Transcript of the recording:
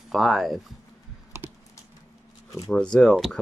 5 for Brazil.